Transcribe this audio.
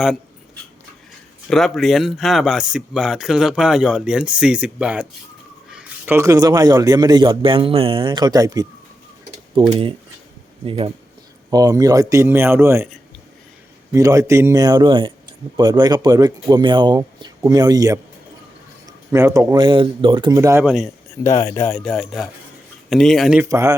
ท รับเหรียญ5 บาท10 บาท เครื่องซักผ้าหยอดเหรียญ40 บาท เขาเครื่องซักผ้าหยอดเหรียญไม่ได้หยอดแบงค์มาเข้าใจผิด ตัวนี้ นี่ครับอ๋อมีรอยตีนแมวด้วย มีรอยตีนแมวด้วย เปิดไว้เขาเปิดไว้กลัวแมวเหยียบ แมวตกเลยโดดขึ้นมาได้ป่ะเนี่ย ได้ได้ได้ได้ อันนี้ฝา